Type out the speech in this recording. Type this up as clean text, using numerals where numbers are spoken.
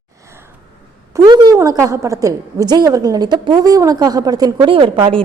பூவே உனக்காக படத்தில், விஜய் அவர்கள் நடித்த பூவே உனக்காக படத்தில் கூட இவர் பாடி.